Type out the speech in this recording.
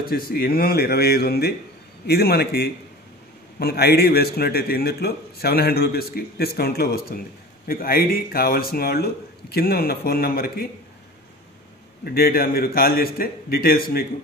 వచ్చేసి 825 ఉంది. ఇది మనకి ఐడి వేసుకున్నట్టయితే ఇందులో 700 రూపీస్కి డిస్కౌంట్లో వస్తుంది. మీకు ఐడి కావాల్సిన వాళ్ళు కింద ఉన్న ఫోన్ నెంబర్కి డేటా మీరు కాల్ చేస్తే డీటెయిల్స్ మీకు.